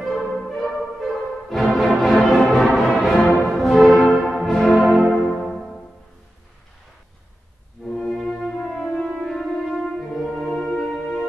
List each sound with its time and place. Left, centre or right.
0.0 s music: centre
5.1 s music: centre
5.4 s music: centre
7.9 s music: centre
9.1 s french horn: centre